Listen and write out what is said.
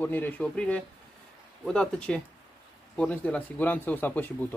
Pornire și oprire. Odată ce pornești de la siguranță, o să apăs și butonul.